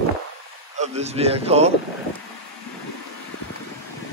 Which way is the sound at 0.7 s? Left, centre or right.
Centre.